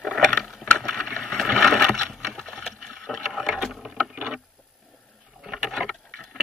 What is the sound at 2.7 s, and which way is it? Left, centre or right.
Boat, centre.